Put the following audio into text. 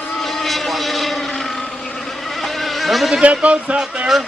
Remember the dead boats out there.